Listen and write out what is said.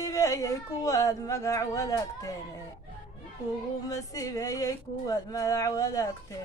Masiibeeyey kuwaad magac wadaagteene, kugu masiibeeyey kuwaad magac wadaagteen.